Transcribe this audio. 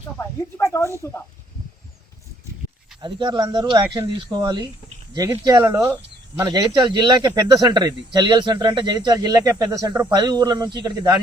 అధికారులందరూ యాక్షన్ తీసుకోవాలి. జగిత్యాలలో మన జగిత్యాల జిల్లాకే పెద్ద సెంటర్ ఇది. చల్గల్ సెంటర్ అంటే జగిత్యాల జిల్లాకే పెద్ద సెంటర్. 10 ఊర్ల నుంచి ఇక్కడికి ధాన్యం.